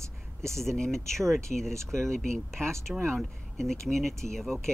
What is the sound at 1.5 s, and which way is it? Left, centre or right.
Speech, centre.